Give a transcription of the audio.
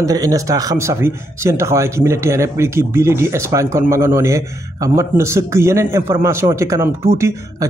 Andrés Iniesta xam Xavi seen taxawaay ci milieu terrain équipe bii la di Espagne. Kon ma nga noonee mat na sëkk. Yeneen information ci kanam tuuti.